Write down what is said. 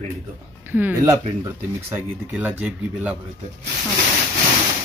Print ಇದು ಎಲ್ಲ print ಬರುತ್ತೆ ಮಿಕ್ಸ್ ಆಗಿ. ಇದಕ್ಕೆಲ್ಲ ಜೇಬ್ ಗೀಬ್ ಎಲ್ಲ ಬರುತ್ತೆ.